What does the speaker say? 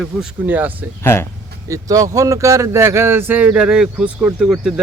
পুষ্কুনি আছে। হ্যাঁ। এই তখনকার দেখা যাচ্ছে এটারে খোঁজ করতে করতে।